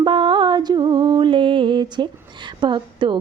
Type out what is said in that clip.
ઝૂલે છે. ભક્તો.